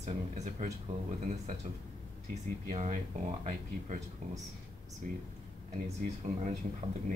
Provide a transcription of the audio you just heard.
System is a protocol within the set of TCP/IP or IP protocols suite and is used for managing public.